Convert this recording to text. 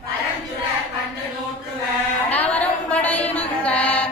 அடவரும் படை மங்க.